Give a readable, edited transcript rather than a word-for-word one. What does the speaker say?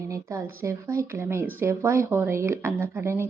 நினைத்தால் செவ்வாய்க்கிழமை செவ்வாய் ஹோரையில் அந்த கடனை.